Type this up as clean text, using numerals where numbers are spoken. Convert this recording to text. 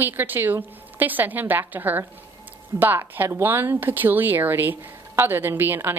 Week or two, they sent him back to her. Bach had one peculiarity, other than being